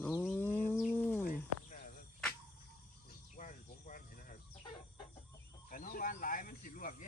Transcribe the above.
โอ้ ว่านผมว่านเห็นนะครับ แต่น้องว่านหลายมันสิลวก